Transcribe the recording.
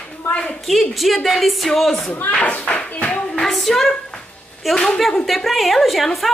Que dia delicioso. Mas eu A senhora... Eu não perguntei pra ela, já não falou.